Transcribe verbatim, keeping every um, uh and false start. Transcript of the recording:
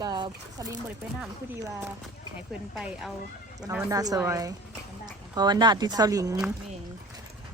ก็สลิงบ่ได้ไปน้ำพอดีว่าให้เพิ่นไปเอา เอาวันดาสวย วันดา เพราะวันดาติดสลิง แม่น.